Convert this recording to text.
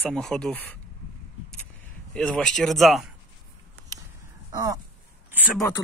Samochodów jest właśnie rdza. No, trzeba to.